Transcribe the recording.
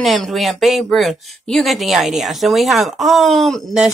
M's, we have Babe Ruth. You get the idea. So we have all this.